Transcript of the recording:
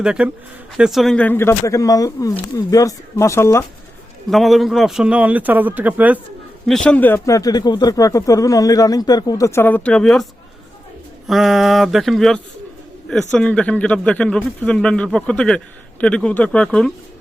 দেখেন স্টার্লিং দেখেন, গেটআপ দেখেন মাল বিয়ার্স, মাশাল্লাহ। দামাদামি কোনো অপশন না, অনলি 4000 টাকা প্রাইস। নিঃসন্দেহে আপনারা টেডি কবুতর ক্রয় করতে পারবেন। Only running pair কবুতর 4000 টাকা বিয়ার্স। দেখেন বিয়ার্স, স্টার্লিং দেখেন, গেটআপ দেখেন। রফিক পিজন ব্র্যান্ডের পক্ষ থেকে টেডি কবুতর ক্রয় করুন।